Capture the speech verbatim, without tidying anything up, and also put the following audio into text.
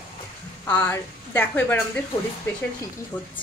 আর দেখো এবার আমাদের হোলি স্পেশাল কী কী হচ্ছে।